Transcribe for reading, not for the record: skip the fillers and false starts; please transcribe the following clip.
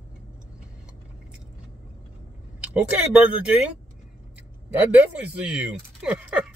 Okay, Burger King. I definitely see you.